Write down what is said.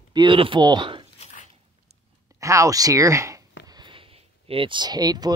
Beautiful house here. It's 8 foot.